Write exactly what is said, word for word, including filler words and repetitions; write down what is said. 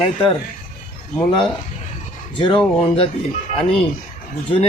नाहीतर मुलं झिरो होऊन जातील आणि जुने.